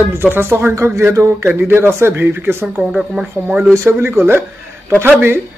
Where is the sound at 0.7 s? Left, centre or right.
Right.